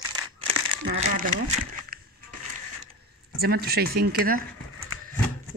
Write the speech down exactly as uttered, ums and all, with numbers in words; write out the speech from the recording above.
مع بعض اهو زي ما أنتم شايفين كده.